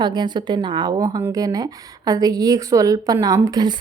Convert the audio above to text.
ಹಾಗೆ ಅನಿಸುತ್ತೆ, ನಾವು ಹಾಗೇನೆ. ಆದರೆ ಈಗ ಸ್ವಲ್ಪ ನಮ್ಮ ಕೆಲಸ.